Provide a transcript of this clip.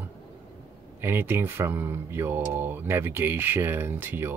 Anything from your navigation to your